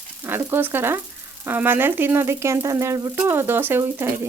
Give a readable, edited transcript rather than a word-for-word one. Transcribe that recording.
ಅದಕ್ಕೋಸ್ಕರ ಮನೇಲಿ ತಿನ್ನೋದಕ್ಕೆ ಅಂತಂದು ಹೇಳ್ಬಿಟ್ಟು ದೋಸೆ ಹುಯ್ತಾ ಇದ್ದೀನಿ.